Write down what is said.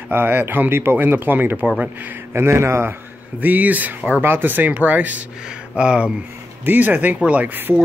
At Home Depot in the plumbing department. And then these are about the same price. These I think were like 4.